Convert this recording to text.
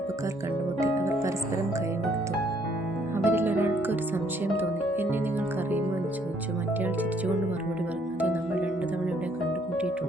ചെറുപ്പക്കാർ കണ്ടുമുട്ടി. അവർ പരസ്പരം കൈകൊടുത്തു. അവരിലൊരാൾക്ക് ഒരു സംശയം തോന്നി. "എന്നെ നിങ്ങൾക്കറിയുമോ? " എന്ന് ചോദിച്ചു. മറ്റേയാൾ ചിരിച്ചുകൊണ്ട് മറുപടി പറഞ്ഞു: "അതെ, നമ്മൾ രണ്ടു തവണ ഇവിടെ കണ്ടുമുട്ടിയിട്ടുണ്ട്.